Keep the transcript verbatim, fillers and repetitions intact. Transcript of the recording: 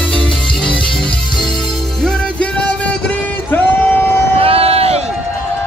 Y ahora que la grito.